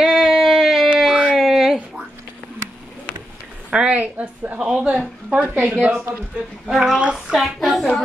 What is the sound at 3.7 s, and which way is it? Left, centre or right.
Speech, centre.